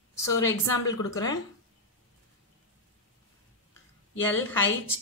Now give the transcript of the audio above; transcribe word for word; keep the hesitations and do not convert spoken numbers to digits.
So ஒரு example கொடுக்குறேன். L H.